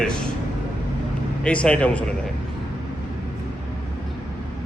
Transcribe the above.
এই শাড়িটা চলে দেখেন।